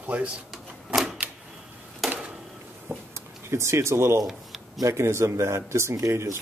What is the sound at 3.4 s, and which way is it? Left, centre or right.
Speech, right.